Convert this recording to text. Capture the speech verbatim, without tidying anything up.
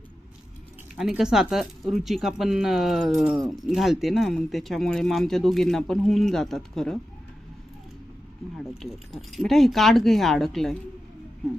आणि कसं आता रुचिका पण अं, घालते ना, मग त्याच्यामुळे मग आमच्या दोघींना पण होऊन जातात खरं. अडकलं खरं बेटा, हे काढ ग, हे अडकलंय. हं.